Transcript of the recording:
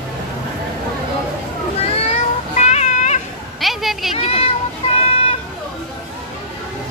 Mau teh. Jangan kayak gitu. Mau teh.